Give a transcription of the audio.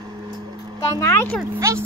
Then I can fish.